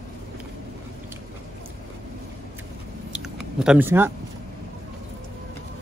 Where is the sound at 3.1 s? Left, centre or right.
Centre.